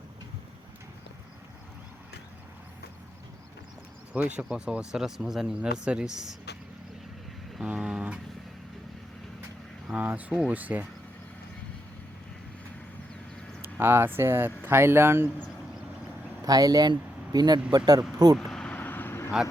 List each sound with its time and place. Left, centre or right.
4.1 s speech: centre
7.6 s vehicle: centre
10.1 s speech: right
13.6 s speech: right
16.5 s speech: right
17.3 s speech: right
18.3 s vehicle: centre
18.7 s vehicle: left